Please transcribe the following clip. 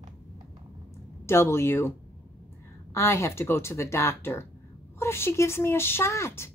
W. I have to go to the doctor. What if she gives me a shot?